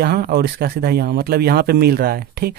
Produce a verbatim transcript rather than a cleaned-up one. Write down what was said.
यहाँ और इसका सीधा यहाँ, मतलब यहाँ पे मिल रहा है, ठीक।